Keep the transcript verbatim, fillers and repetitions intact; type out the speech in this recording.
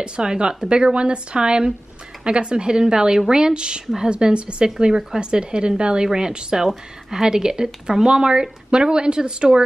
So I got the bigger one this time. I got some Hidden Valley Ranch. My husband specifically requested Hidden Valley Ranch, so I had to get it from Walmart. Whenever I went into the store,